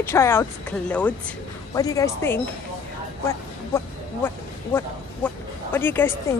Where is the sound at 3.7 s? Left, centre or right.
Centre.